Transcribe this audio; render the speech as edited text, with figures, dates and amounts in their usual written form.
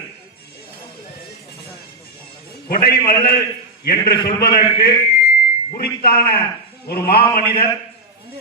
கொடை வள்ளல் என்று சொல்வதற்கு உரித்தான ஒரு மாமனிதர்.